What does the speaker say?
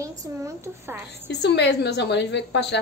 Gente, muito fácil. Isso mesmo, meus amores, a gente vai compartilhar.